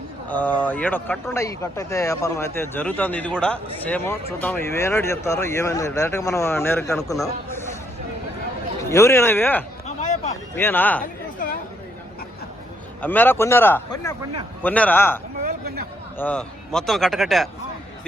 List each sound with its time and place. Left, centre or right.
0.3 s speech: centre
8.9 s speech: centre
9.8 s a sound: left
10.5 s a man's voice: centre
13.0 s a man's voice: centre
15.4 s chatter: right
16.1 s a man's voice: centre